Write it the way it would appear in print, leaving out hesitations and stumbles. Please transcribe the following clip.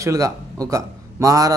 యాక్చువల్గా ఒక మహారాజు.